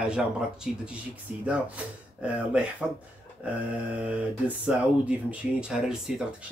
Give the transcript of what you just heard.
حاجة، مرضتي، درتي شي كسيده، الله يحفظ، ديال السعودي، فهمتيني، تهرستي، طراتك.